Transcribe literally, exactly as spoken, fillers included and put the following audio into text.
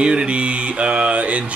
Community uh, in.